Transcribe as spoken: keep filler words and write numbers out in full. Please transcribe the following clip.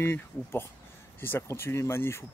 Ou pas. Si ça continue manif ou